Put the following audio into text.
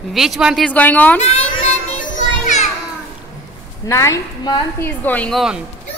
Which month is going on? Ninth month is going on.